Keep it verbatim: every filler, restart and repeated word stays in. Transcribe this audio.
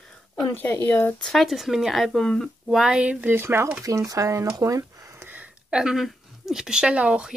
Und ja, ihr zweites Mini-Album Why will ich mir auch auf jeden Fall noch holen. Ähm, ich bestelle auch.